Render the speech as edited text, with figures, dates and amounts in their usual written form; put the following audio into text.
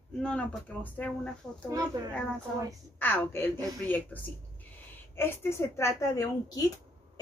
No, porque mostré una foto. No, pero ¿cómo es? Ah, ok, el proyecto, sí. Este se trata de un kit.